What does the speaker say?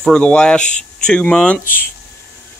For the last 2 months.